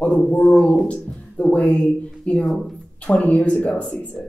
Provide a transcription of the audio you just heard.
Or the world the way, 20 years ago sees it.